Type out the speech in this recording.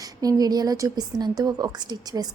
నేను వీడియోలో చూపిస్తున్నంత ఒక స్టిచ్ వేసుకో.